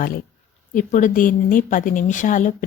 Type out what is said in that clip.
ఇప్పుడు దీనిని 10 నిమిషాలు.